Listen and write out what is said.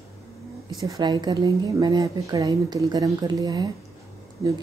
इसे फ्राई कर लेंगे। मैंने यहाँ पे कढ़ाई में तेल गरम कर लिया है, जो कि।